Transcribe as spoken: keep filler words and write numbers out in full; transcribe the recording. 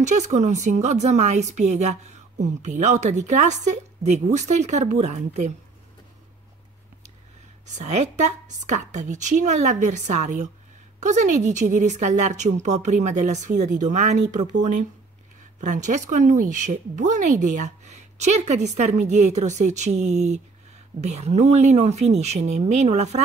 Francesco non si ingozza mai, spiega. Un pilota di classe degusta il carburante. Saetta scatta vicino all'avversario. Cosa ne dici di riscaldarci un po' prima della sfida di domani? Propone. Francesco annuisce. Buona idea. Cerca di starmi dietro se ci... Bernoulli non finisce nemmeno la frase.